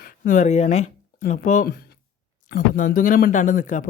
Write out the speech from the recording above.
എന്ന് പറയുകയാണേ. അപ്പോൾ നന്ദു ഇങ്ങനെ മിണ്ടാണ്ട് നിൽക്കുക. അപ്പോൾ.